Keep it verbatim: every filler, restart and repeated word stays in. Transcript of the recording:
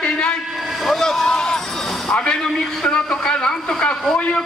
ていない。アベノミクスだとかなんとかそういう。